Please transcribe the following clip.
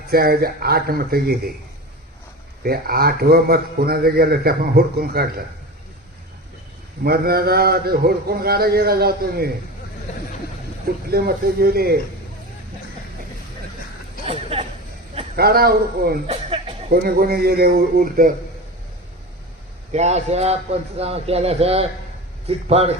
8 मतं गेले. ते आठवं मत कुणाचं गेलं ते आपण हुडकून काढलं. मग दादा ते हुडकून काढा गेला जातो मी, कुठले मत गेले काढा हुडकून, कोणी कोणी गेले उलट. त्या अशा पंचनामा केल्याशिवाय चिटफाड.